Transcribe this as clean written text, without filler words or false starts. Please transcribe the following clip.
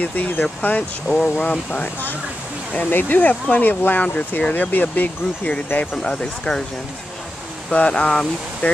Is either punch or rum punch. And they do have plenty of loungers here. There'll be a big group here today from other excursions. But there